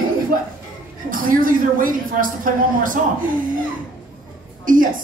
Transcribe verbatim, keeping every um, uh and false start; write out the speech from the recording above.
What? Clearly they're waiting for us to play one more song. Yes.